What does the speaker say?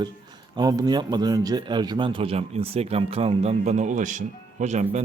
Ama bunu yapmadan önce Ercüment Hocam Instagram kanalından bana ulaşın. Hocam ben